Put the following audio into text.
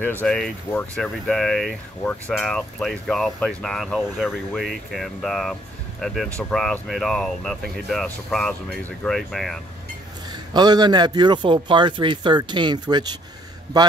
His age, works every day, works out, plays golf, plays 9 holes every week, and that didn't surprise me at all. Nothing he does surprises me. He's a great man. Other than that beautiful par 3 13th, which, by